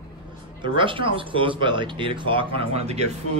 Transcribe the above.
The restaurant was closed by like 8 o'clock when I wanted to get food.